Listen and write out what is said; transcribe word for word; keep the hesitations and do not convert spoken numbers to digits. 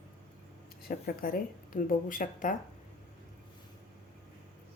अशा प्रकारे तुम्ही बघू शकता.